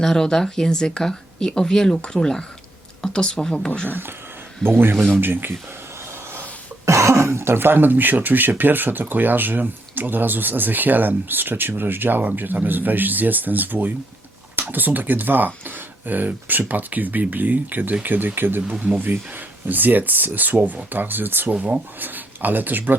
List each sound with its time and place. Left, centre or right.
0.0 s speech: centre
3.8 s speech: right
4.6 s speech: centre
5.2 s speech: right
6.8 s speech: right
18.7 s speech: right